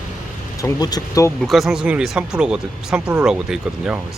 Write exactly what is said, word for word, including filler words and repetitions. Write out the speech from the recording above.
정부 측도 물가 상승률이 삼 퍼센트거든, 삼 퍼센트라고 돼 있거든요.